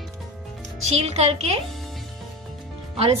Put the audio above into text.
छील करके और।